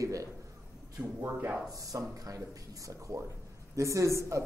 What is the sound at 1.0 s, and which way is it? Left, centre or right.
Speech, centre.